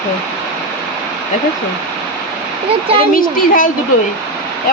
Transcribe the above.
দেখেছো? এটা মিষ্টি ঝাল দুটোই।